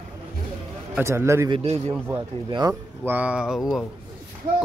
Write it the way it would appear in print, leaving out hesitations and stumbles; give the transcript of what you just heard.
Aca, l'arrivée deuxième voiture bi. Ah waaw.